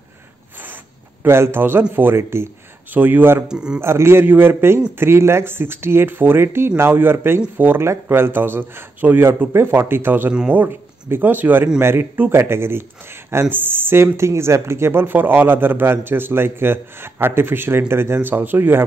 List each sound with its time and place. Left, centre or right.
1.2 s a man's voice: right
2.9 s speech: right
3.4 s speech: centre
3.8 s speech: right